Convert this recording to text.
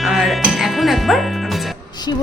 আর এখন একবার আমি যাব।